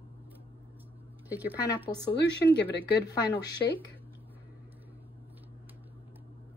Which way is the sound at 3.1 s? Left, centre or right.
Centre.